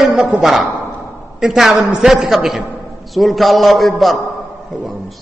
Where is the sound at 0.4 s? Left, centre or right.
Centre.